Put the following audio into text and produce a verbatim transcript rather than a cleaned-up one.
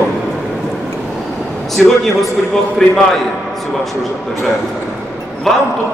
Сьогодні Господь Бог приймає цю вашу жертву. Вам тут.